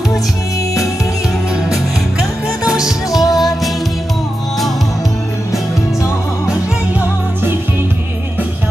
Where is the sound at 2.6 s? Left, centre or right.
Centre.